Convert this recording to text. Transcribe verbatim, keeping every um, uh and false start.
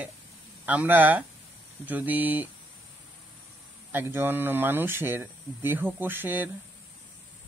আমরা যদি একজন মানুষের দেহকোষের।